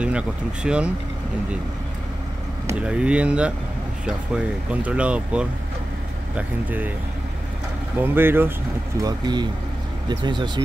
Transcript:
De una construcción de la vivienda, ya fue controlado por la gente de bomberos, estuvo aquí Defensa Civil.